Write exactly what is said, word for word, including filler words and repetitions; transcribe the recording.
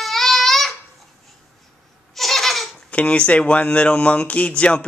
Can you say one little monkey jumping?